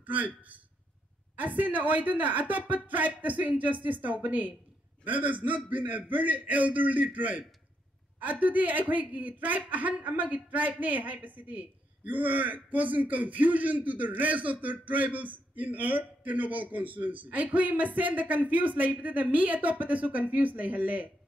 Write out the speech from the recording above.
Tribes. ꯑꯁꯤꯅ ꯑꯣꯏꯗꯨꯅ ꯑꯇꯣꯞꯄ tribe ꯇꯁꯨ injustice ꯇꯧꯕꯅꯤ꯫ That has not been a very elderly tribe. ꯑꯗꯨꯗꯤ ꯑꯩꯈꯣꯏꯒꯤ tribe ꯑꯍꯟ ꯑꯃꯒꯤ tribe ꯅꯦ ꯍꯥꯏꯕꯁꯤꯗꯤ꯫ You are causing confusion to the rest of the tribals in our Tengnoupal constituency. ꯑꯩꯈꯣꯏ ꯃꯁꯦꯟꯗ confuse ꯂꯩꯕꯗꯨꯗ ꯃꯤ ꯑꯇꯣꯞꯄꯗꯁꯨ confuse ꯂꯩꯍꯜꯂꯦ꯫